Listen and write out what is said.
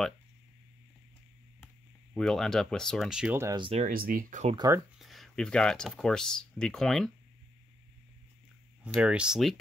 But we'll end up with Sword and Shield, as there is the code card. We've got, of course, the coin. Very sleek.